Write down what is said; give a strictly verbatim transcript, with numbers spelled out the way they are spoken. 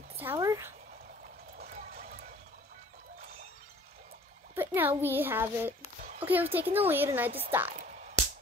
The tower. But now we have it. Okay, we've taken the lead and I just died.